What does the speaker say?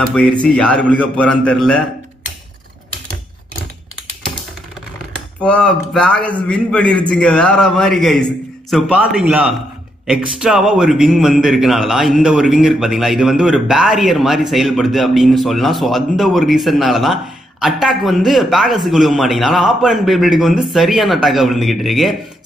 போயிருச்சு. யார் விழுக போறான்னு தெரியல. பேகஸ் வின் பண்ணிருச்சுங்க, வேற மாதிரி கைஸ். ஸோ பாத்தீங்களா, எக்ஸ்ட்ராவா ஒரு விங் வந்து இருக்கனால தான் இந்த ஒரு விங் இருக்கு பாத்தீங்களா, இது வந்து ஒரு பேரியர் மாதிரி செயல்படுது அப்படின்னு சொல்லலாம். ஸோ அந்த ஒரு ரீசன்னால தான் அட்டாக் வந்து பேகஸுக்கு விழுக மாட்டேங்குது. ஆனால் ஆப்போனன்ட் பேப்ளேடுக்கு வந்து சரியான அட்டாக்காக விழுந்துகிட்டு இருக்கு.